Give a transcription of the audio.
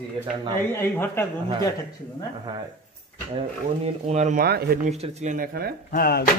এটার নাম। এই ঘরটা গণিতা ছিল না? হ্যাঁ, উনি ওনার মা হেডমিস্টার ছিলেন এখানে। হ্যাঁ।